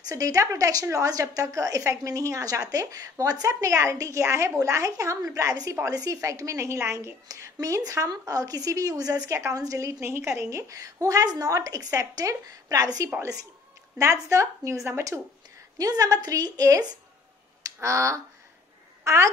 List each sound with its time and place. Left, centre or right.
0.1 s speech: right
8.1 s a woman's voice: right
9.3 s a woman's voice: right
13.9 s speech: right
15.1 s a woman's voice: right
15.8 s a woman's voice: right
17.7 s speech: right